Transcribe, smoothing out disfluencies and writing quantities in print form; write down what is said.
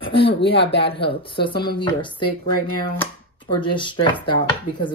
We have bad health. So some of you are sick right now or just stressed out because